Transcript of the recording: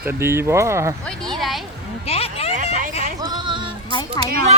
จะดีบ่ โอ้ยดีได แกะแกะ ไขไขหน่อย